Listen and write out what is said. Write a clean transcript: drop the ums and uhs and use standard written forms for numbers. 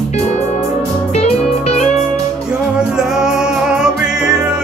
Your love is.